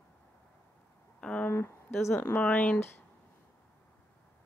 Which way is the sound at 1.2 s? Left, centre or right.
Centre.